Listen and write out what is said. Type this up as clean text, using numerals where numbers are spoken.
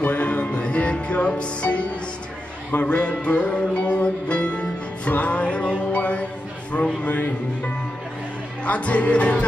When the hiccups ceased, my red bird would be flying away from me. I didn't.